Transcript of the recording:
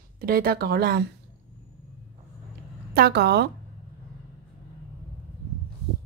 Từ đây ta có.